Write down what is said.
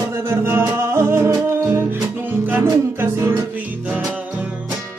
De verdad nunca, nunca se olvida.